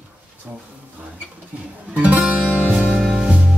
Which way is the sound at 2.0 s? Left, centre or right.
Right.